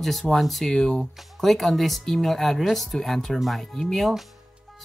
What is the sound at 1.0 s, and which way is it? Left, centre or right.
Speech, centre.